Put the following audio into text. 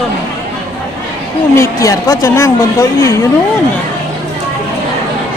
ผู้มีเกียรติก็จะนั่งบนเก้าอี้อยู่นู่นน่ะ